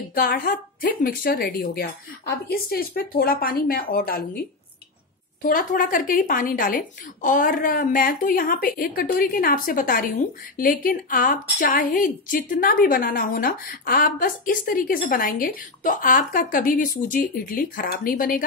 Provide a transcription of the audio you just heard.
गाढ़ा thick mixture ready हो गया। अब इस स्टेज पे थोड़ा पानी मैं और डालूंगी, थोड़ा थोड़ा करके ही पानी डालें। और मैं तो यहाँ पे एक कटोरी के नाप से बता रही हूँ, लेकिन आप चाहे जितना भी बनाना हो ना, आप बस इस तरीके से बनाएंगे तो आपका कभी भी सूजी इडली खराब नहीं बनेगा।